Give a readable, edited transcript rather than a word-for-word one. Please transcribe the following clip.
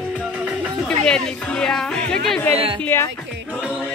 Cheki vile ni clear. Cheki vile ni clear. Okay.